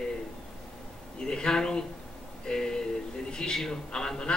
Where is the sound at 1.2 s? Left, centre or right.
Centre.